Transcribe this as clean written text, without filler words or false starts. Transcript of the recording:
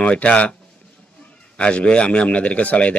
9টা আসবে, আমি আপনাদেরকে চালাই।